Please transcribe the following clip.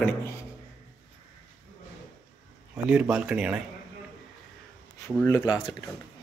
വലിയൊരു ബാൽക്കണിയാണേ. Full glass ഇട്ടിട്ടുണ്ട്.